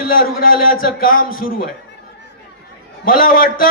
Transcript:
जिल्हा रुग्णालयाचं काम सुरू आहे. मला वाटतं.